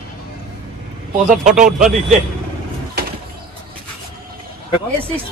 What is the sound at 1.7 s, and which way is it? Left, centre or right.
Speech, centre.